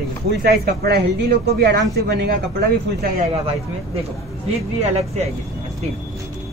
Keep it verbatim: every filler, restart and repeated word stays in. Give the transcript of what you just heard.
Full size कपड़ा, healthy लोग को भी आराम से बनेगा, कपड़ा भी फुल साइज आएगा भाई इसमें। देखो स्लीव भी अलग से आएगी इसमें, आस्तीन।